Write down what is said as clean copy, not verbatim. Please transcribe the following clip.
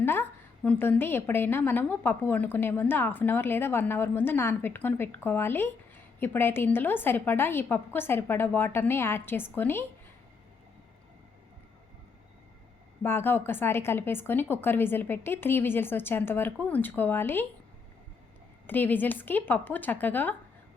ఉంటుంది. ఎప్పుడైనా మనము పప్పు వండుకునే ముందు half an hour లేదా 1 అవర్ ముందు నానబెట్టుకొని పెట్టుకోవాలి. ఇప్పుడైతే ఇందులో సరిపడా ఈ పప్పుకు సరిపడా వాటర్ని యాడ్ చేసుకొని బాగా ఒక్కసారి కలిపేసుకొని కుక్కర్ విజిల్ పెట్టి 3 విజిల్స్ వచ్చేంత వరకు ఉంచుకోవాలి. 3 విజిల్స్కి పప్పు చక్కగా